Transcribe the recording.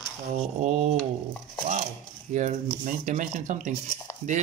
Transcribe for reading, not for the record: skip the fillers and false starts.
So, oh wow, here they mentioned something. They